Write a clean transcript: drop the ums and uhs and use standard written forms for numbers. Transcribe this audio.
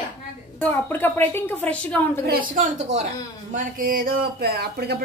So అప్పటికప్పుడు అయితే ఇంకా ఫ్రెష్ గా ఉంటుంది. ఫ్రెష్ గా ఉంటుంది కూర. మనకి ఏదో అప్పటికప్పుడు.